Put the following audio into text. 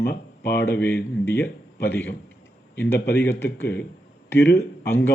பாட வேண்டிய பதிகம். இந்த பதிகத்துக்கு திரு.